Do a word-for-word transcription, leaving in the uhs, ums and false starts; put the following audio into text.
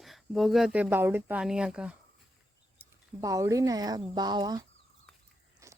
बघूया ते बावडीत पाणी आहे का. बावडी नाही हा, बावा.